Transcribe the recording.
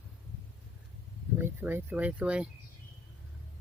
สวยสวยสวยสวย